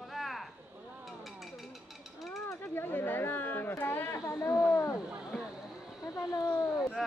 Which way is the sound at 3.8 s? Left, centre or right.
Left.